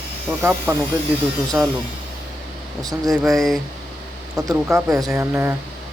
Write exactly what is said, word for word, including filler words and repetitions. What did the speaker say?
તો કાપવાનું કરી દીધું હતું ચાલુ. તો સંજયભાઈ પતરું કાપે છે અને.